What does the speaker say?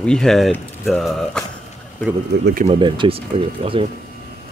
We had the look at my bed, Chase. Look at.